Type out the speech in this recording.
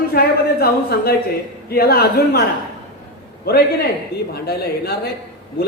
शाळेमध्ये जाऊन सांगायचे की याला अजून मारा, बरोबर आहे की नाही? ती भांडायला येणार नाही.